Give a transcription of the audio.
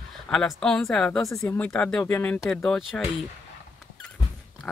A las 11, a las 12, si es muy tarde, obviamente ducha y